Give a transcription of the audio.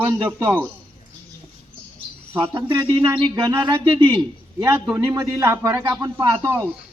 जगतो आहोत. स्वातंत्र्य दिन आणि गणराज्य दिन या दोन्हीमधील हा फरक आपण पाहतो आहोत.